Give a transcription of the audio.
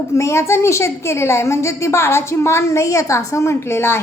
उपमेयाचा निषेध केलेला आहे, म्हणजे ती बाळाची मान नाही याचा असं म्हटलेलं आहे.